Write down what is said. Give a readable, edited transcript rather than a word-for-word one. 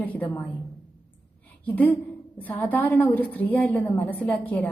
രഹിതമായി. ഇത് സാധാരണ ഒരു സ്ത്രീയല്ലെന്ന് മനസ്സിലാക്കിയ.